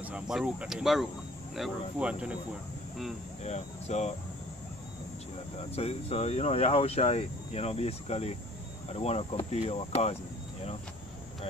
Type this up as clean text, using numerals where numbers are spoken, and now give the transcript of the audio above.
So Baruch. Baruch. 4 and 24. Yeah, so like that. So you know, Yahawashi, you know, basically, I don't want to complete our causing, you know.